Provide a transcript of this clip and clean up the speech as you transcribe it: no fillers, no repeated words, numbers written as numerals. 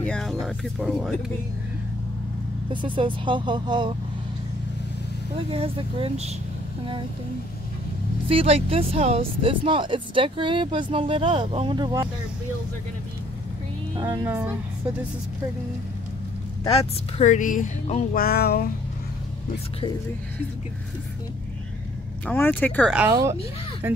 Yeah, a lot of people are walking. This just says ho ho ho. Look, it has the Grinch and everything. See, like this house, it's not, it's decorated, but it's not lit up. I wonder why. Their bills are gonna be pretty. I don't know, but this is pretty. That's pretty. Oh wow. That's crazy. I want to take her out and